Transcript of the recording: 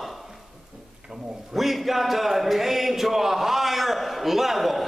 Come on. We've got to attain to a higher level.